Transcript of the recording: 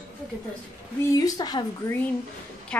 Look at this. We used to have green.